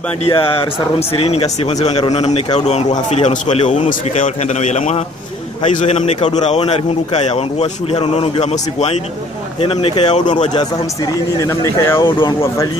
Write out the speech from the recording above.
Baanda ya risaro msirini ngasi pvondze pvanga rona namna ikao ndo wandru wahafili hanu usiku wa leo unu, siku ikao wakaenda na wela mwaha. Haizo he namna ikao ndo raona rihundru ukaya wandru washuhuli hanu nono ngiyo hama usiku wa Idi. He namna ikao ndo wandru wadjaza ho msirini, ne namna ikao ndo wandru wavalia.